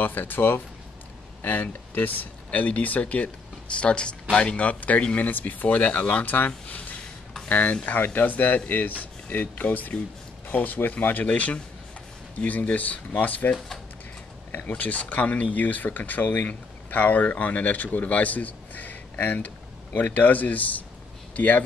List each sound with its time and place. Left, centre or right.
0.0 s speech: left
3.7 s speech: left
14.7 s speech: left